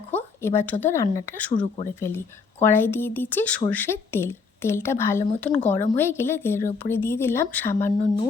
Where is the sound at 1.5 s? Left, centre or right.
Left.